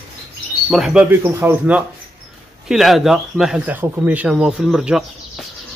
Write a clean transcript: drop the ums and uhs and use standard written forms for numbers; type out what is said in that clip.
مرحبا بكم خاوتنا كالعادة، محل تاع خوكم هشام في المرجع.